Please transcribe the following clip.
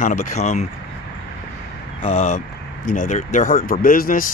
Kind of become, you know, they're hurting for business.